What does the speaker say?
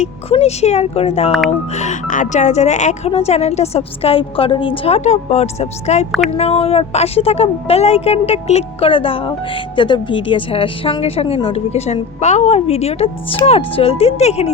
এক্ষুনি শেয়ার করে দাও। আর যারা যারা এখনও চ্যানেলটা সাবস্ক্রাইব করোনি, ঝটাপট সাবস্ক্রাইব করে নাও, এবার পাশে থাকা বেল আইকনটা ক্লিক করে দাও, যাতে ভিডিও ছাড়ার সঙ্গে সঙ্গে নোটিফিকেশান পাও আর ভিডিওটা চট জলদি দেখে নিতে।